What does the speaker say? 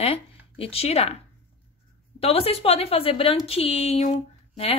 Né? E tirar. Então, vocês podem fazer branquinho, né?